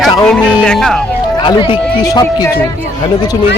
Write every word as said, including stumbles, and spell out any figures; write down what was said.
Chowmein, আলু টিক্কি, সব কিছু। ভালো কিছু নিয়ে।